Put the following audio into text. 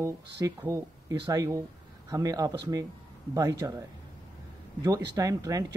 सिख हो, ईसाई हो, हमें आपस में भाईचारा है। जो इस टाइम ट्रेंड।